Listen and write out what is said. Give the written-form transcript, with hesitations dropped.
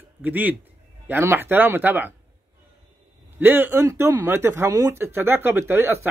جديد؟ يعني مع احترامي طبعا، ليه أنتم ما تفهموش الصداقة بالطريقة الصحيحة؟